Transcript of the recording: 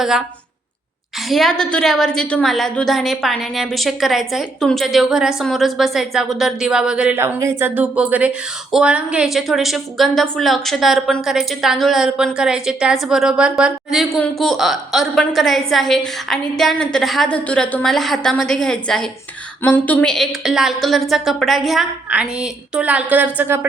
बघा, या धतुऱ्यावरती तुम्हाला दुधाने पाण्याने अभिषेक करायचा आहे. तुमच्या देवघरासमोरच बसायचा, अगोदर दिवा वगैरे लावून घ्यायचा, धूप वगैरे ओवाळून घ्यायचे, थोडेसे गंध फुलं अक्षदा अर्पण करायचे, तांदूळ अर्पण करायचे, त्याचबरोबर हळदी कुंकू अर्पण करायचं आहे आणि त्यानंतर हा धतुरा तुम्हाला हातामध्ये घ्यायचा आहे. मग तुम्ही एक लाल कलरचा कपडा घ्या आणि तो लाल कलरचा कपडा.